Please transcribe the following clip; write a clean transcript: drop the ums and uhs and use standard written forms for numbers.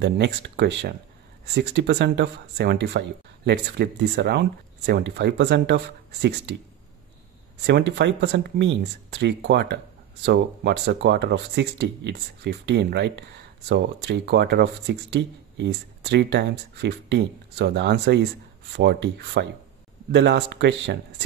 The next question, 60% of 75. Let's flip this around. 75% of 60. 75% means 3/4. So what's a quarter of 60? It's 15, right? So 3/4 of 60 is 3 times 15. So the answer is 45. The last question,